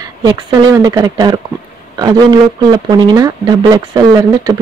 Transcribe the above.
எக்ஸ்எல்லே வந்து கரெக்டாக இருக்கும். அதுவே லோக்கலில் போனீங்கன்னா XXLலேருந்து.